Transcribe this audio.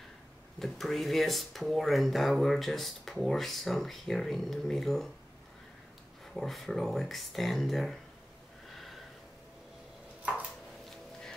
The previous pour, and I will just pour some here in the middle for flow extender.